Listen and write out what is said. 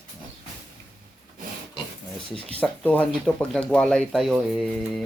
Saktuhan dito pag nagwalay tayo eh.